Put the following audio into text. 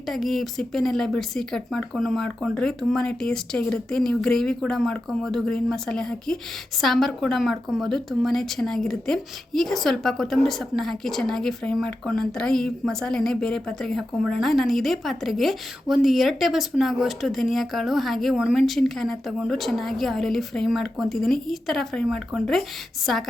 ನೀಟಾಗಿ ಸಿಪ್ಪೆನೆಲ್ಲ ಬಿಡಿಸಿ ಕಟ್ ಮಾಡಿಕೊಂಡ್ರೆ ತುಂಬಾ ಟೇಸ್ಟಿಯಾಗಿರುತ್ತೆ. ನೀವು ಗ್ರೇವಿ ಕೂಡ ಮಾಡ್ಕೊಬೋದು, ಗ್ರೀನ್ ಮಸಾಲೆ ಹಾಕಿ ಸಾಂಬಾರು ಕೂಡ ಮಾಡ್ಕೊಬೋದು, ತುಂಬಾ ಚೆನ್ನಾಗಿರುತ್ತೆ. ಈಗ ಸ್ವಲ್ಪ ಕೊತ್ತಂಬರಿ ಸೊಪ್ಪನ್ನ ಹಾಕಿ ಚೆನ್ನಾಗಿ ಫ್ರೈ ಮಾಡ್ಕೊಂಡ ನಂತರ ಈ ಮಸಾಲೆನೇ ಬೇರೆ ಪಾತ್ರೆಗೆ ಹಾಕ್ಕೊಂಬಿಡೋಣ. ನಾನು ಇದೇ ಪಾತ್ರೆಗೆ ಒಂದು 2 ಟೇಬಲ್ ಸ್ಪೂನ್ ಆಗುವಷ್ಟು ಧನಿಯಾ ಕಾಳು ಹಾಗೆ ಒಣಮೆಣ್ಸಿನ್ಕಾಯಿನ ತಗೊಂಡು ಚೆನ್ನಾಗಿ ಆಯಿಲಲ್ಲಿ ಫ್ರೈ ಮಾಡ್ಕೊತಿದ್ದೀನಿ. ಈ ಥರ ಫ್ರೈ ಮಾಡಿಕೊಂಡ್ರೆ ಸಾಕು.